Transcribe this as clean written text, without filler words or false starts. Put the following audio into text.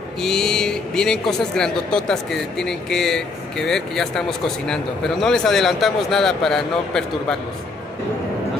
Y vienen cosas grandototas que tienen que ver que ya estamos cocinando, pero no les adelantamos nada para no perturbarlos.